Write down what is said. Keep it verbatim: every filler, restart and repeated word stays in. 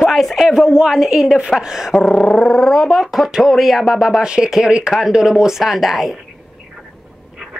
Christ, everyone in the Robo Kotoria Baba Shekeri Kandorobo Sandai.